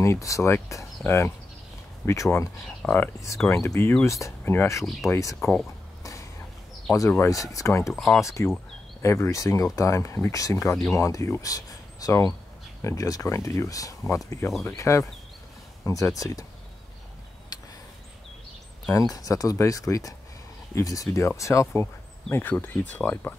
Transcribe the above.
Need to select which one is going to be used when you actually place a call. Otherwise, it's going to ask you every single time which SIM card you want to use. So I'm just going to use what we already have, and that's it. And that was basically it. If this video was helpful, make sure to hit the like button.